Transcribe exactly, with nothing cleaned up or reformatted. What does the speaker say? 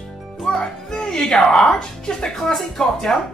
Right, there you go, Arch. Just a classic cocktail.